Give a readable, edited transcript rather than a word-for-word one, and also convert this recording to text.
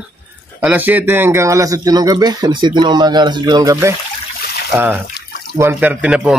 Alas 7 hanggang alas 8 ng gabi. Alas 7 ng umaga, alas 8 ng gabi. 1:30 na po.